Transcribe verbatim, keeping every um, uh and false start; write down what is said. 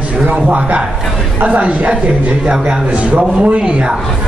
是拢化解。啊，但是一定一个条件，就是讲每年啊。